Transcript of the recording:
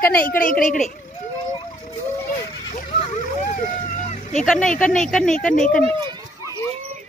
इकडे इकडे इकडे इकडनं इकडनं इकडनं इकडनं इकडनं.